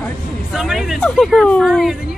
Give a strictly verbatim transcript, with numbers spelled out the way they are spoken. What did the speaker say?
Somebody that's bigger and furrier than you.